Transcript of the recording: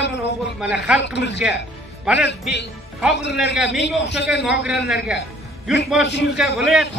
Mana xalqimizga, mana nogironlarga, menga o'xshagan nogironlarga, yurtboshimizga, viloyat.